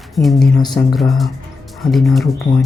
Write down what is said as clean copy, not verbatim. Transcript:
ಇಂದಿನ ಸಂಗ್ರಹ 16.